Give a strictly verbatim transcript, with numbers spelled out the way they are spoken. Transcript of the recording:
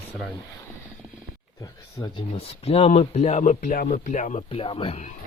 Срань. Так, ззаді у нас плями, плями, плями, плями, плями.